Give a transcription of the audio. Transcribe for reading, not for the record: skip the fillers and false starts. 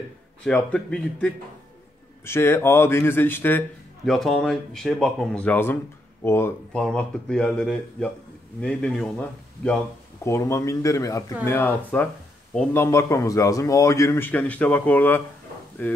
Şey yaptık, bir gittik şeye, denize işte yatağına şey bakmamız lazım. O parmaklıklı yerlere ya, ne deniyor ona? Ya koruma minderi mi artık ne altsa ondan bakmamız lazım. Aa girmişken işte bak orada.